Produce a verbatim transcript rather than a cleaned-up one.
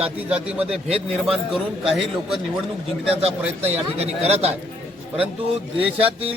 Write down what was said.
जाती जातीमध्ये भेद निर्माण करून काही लोक निवडणूक जिंकण्याचा प्रयत्न या ठिकाणी करत आहेत, परंतु देशातील.